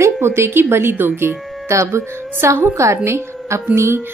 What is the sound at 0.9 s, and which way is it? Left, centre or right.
Speech, right.